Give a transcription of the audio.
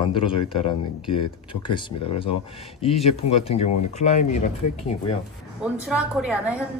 만들어져 있다라는 게 적혀 있습니다. 그래서 이 제품 같은 경우는 클라이밍이랑 트레킹이고요. 몬츄라 코리아는 현재.